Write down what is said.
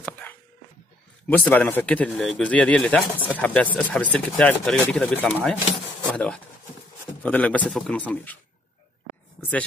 بص بعد ما فكيت الجزئية دي اللي تحت، اسحب السلك بتاعي بالطريقة دي كده، بيطلع معايا واحدة واحدة. فاضل لك بس تفك المسامير. بس يا.